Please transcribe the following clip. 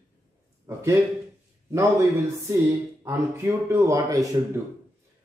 Okay, now we will see on Q2 what I should do.